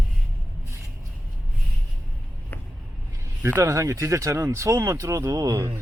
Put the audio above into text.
일단은 상게 디젤차는 소음만 줄어도.